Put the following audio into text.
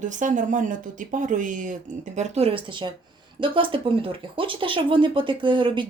Все нормально тут і пару, і температури вистачає. Докласти помідорки. Хочете, щоб вони потекли, робіть.